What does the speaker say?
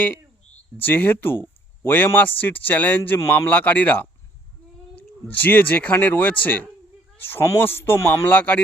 যেহেতু OMR sheet challenge মামলাকারীরা যে যেখানে রয়েছে সমস্ত মামলাকারী।